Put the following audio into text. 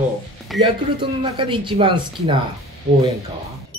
ヤクルトの中で一番好きな応援歌は？